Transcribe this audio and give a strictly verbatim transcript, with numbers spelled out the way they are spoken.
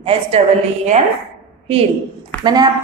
H double E L, heel. मैंने आप।